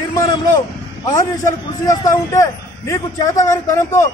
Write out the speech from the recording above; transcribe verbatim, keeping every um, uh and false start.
నిర్మాణంలో అహర్నిశలు కృషి చేస్తా ఉంటే నీకు చేతగాని తనంతో.